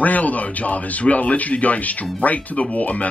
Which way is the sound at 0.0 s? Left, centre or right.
Left.